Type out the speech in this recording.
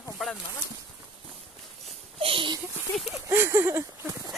Og blenda meg.